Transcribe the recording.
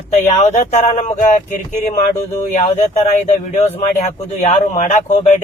ಯಾವ್ದೇ ತರ ನಮ್ಗ ಕಿರಿಕಿರಿ ಮಾಡುದು, ಯಾವ್ದೇ ತರ ಇದ ವಿಡಿಯೋಸ್ ಮಾಡಿ ಹಾಕುದು ಯಾರು ಮಾಡಾಕ್ ಹೋಗ್ಬೇಡ್ರಿ.